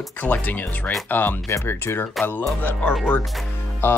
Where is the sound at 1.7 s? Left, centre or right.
Left.